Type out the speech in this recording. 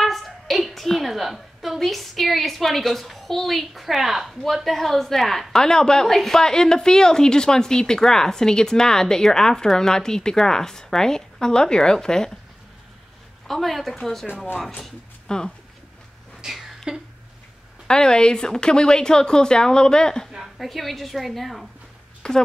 Passed 18 of them. The least scariest one, he goes, holy crap, what the hell is that? I know, but in the field, he just wants to eat the grass, and he gets mad that you're after him not to eat the grass, right? I love your outfit. All my other clothes are in the wash. Oh. Anyways, can we wait till it cools down a little bit? No. Why can't we just ride now? Because I